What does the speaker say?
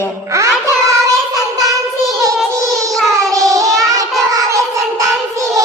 आठवावे संतांसी हेची खरे, आठवावे संतांसी.